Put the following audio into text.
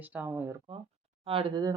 டேஸ்ட்டாகவும் இருக்கும். அடுத்தது.